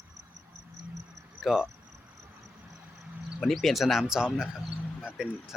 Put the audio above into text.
ก็ วันนี้เปลี่ยนสนามซ้อมนะครับ มาเป็น